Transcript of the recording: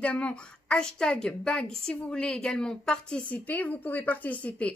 Évidemment, hashtag bag si vous voulez également participer. Vous pouvez participer.